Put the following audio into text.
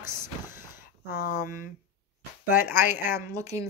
But I am looking